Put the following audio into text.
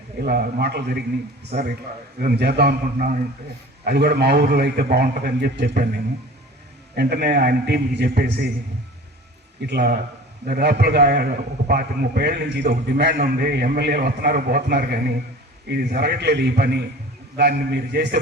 ఇలా మాటలు జరిగినాయి. సార్, ఇట్లా ఏదైనా చేద్దాం అనుకుంటున్నాను అంటే అది కూడా మా ఊర్లో అయితే బాగుంటుంది అని చెప్పి చెప్పాను నేను. వెంటనే ఆయన టీంకి చెప్పేసి ఇట్లా దాదాపుగా ఒక 25-30 ఏళ్ళ నుంచి ఇది ఒక డిమాండ్ ఉంది, ఎమ్మెల్యేలు వస్తున్నారు పోతున్నారు కానీ ఇది జరగట్లేదు ఈ పని, దాన్ని మీరు చేస్తే.